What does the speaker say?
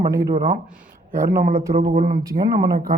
பண்ணிக்கிட்டு வரோம். யாரும் நம்மளை தொடர்பு கொள்ளணும்னு நினச்சிங்கன்னா நம்ம.